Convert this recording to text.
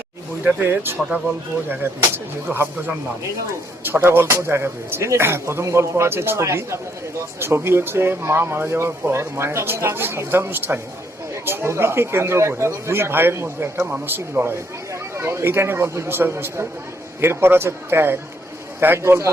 এই বইটাতে ছটা গল্প জায়গা পেয়েছে, যেহেতু হাফ ডজন নাম, ছটা গল্প জায়গা পেয়েছে। প্রথম গল্প আছে ছবি। ছবি হচ্ছে মা মারা যাওয়ার পর মায়ের শ্রাদ্ধানুষ্ঠানে ছবিকে কেন্দ্র করে দুই ভাইয়ের মধ্যে একটা মানসিক লড়াই, এইটা নিয়ে গল্পের বিষয়বস্তু। এরপর আছে ত্যাগ। ত্যাগ গল্প।